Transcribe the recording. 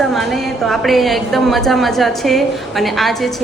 માને તો આપણે અહીંયા એકદમ મજા મજા છે. અને આજે છે.